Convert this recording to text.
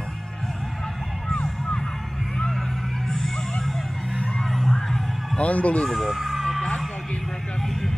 Unbelievable. Dodgeball game broke up.